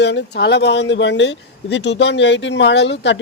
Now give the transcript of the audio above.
చాలా బాగుంది బండి. ఇది 2018 మోడల్. 30.